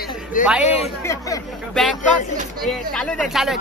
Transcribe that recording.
भाई, बँकॉक चालू दे, चालू.